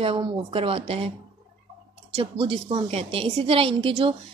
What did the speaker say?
है वो मूव करवाता है, चप्पू जिसको हम कहते हैं। इसी तरह इनके जो